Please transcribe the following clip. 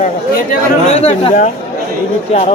তিনটা। আরো।